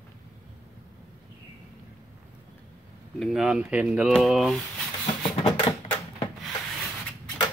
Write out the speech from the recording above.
Dengan handle.